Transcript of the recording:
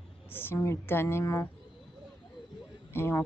Simultanément et en.